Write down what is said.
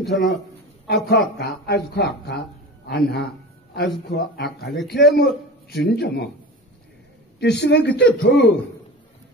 Thono akhu aka, azükhu aka, ana azükhu aka le khilemu chunchemo. Tisüve küthü thu.